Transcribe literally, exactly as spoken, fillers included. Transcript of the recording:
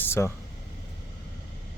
So.